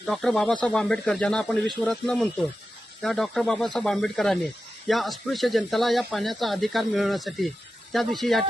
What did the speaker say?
Doctor Babasaheb Ambedkar, ज्यांना आपण विश्वरत्न म्हणतो, त्या डॉक्टर बाबासाहेब आंबेडकरांनी या अस्पृश्य जनतेला या पाण्याचा अधिकार मिळवण्यासाठी त्या दिवशी या.